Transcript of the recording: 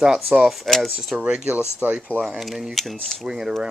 Starts off as just a regular stapler, and then you can swing it around.